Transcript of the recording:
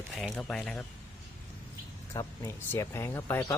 แผงเข้าไปนะครับ ครับนี่เสียบแผงเข้าไปปั๊บ